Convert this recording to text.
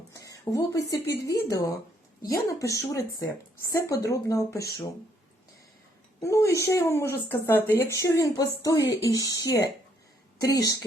В описі під відео я напишу рецепт, все подробно опишу. Ну і що я вам можу сказати? Якщо він постоїть іще трішки.